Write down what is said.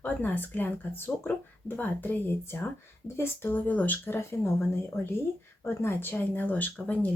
1 склянка цукру, 2-3 яйця, 2 столові ложки рафінованої олії, 1 чайна ложка ванільного.